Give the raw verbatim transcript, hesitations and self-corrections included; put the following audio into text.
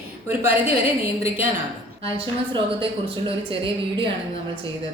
ഒരു പരിധിവരെ നിയന്ത്രിക്കാനാകും. അൽഷിമേഴ്സ് രോഗത്തെക്കുറിച്ചുള്ള ഒരു ചെറിയ വീഡിയോ ആണ് ഇന്ന് നമ്മൾ ചെയ്തത്.